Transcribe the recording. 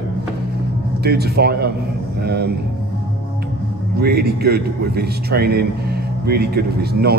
Dude's a fighter, really good with his training, really good with his knowledge.